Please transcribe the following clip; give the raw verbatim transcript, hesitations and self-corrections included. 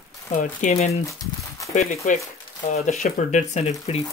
Uh, it came in fairly quick. Uh, the shipper did send it pretty